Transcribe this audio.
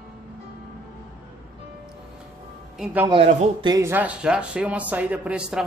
Então, galera, voltei, já achei uma saída para esse